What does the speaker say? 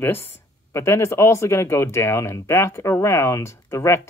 But then it's also going to go down and back around the